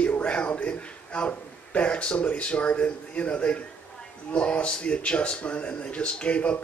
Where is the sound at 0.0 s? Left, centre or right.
Left.